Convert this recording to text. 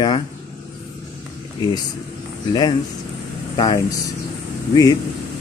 Is length times width.